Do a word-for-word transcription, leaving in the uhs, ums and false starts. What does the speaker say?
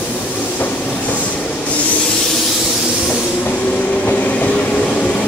(no speech)